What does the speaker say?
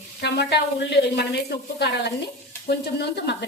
టమాటా ఉల్లి మనం వేసిన ఉప్పు కారాలన్నీ కొంచెం నూనెతో మగ్గ.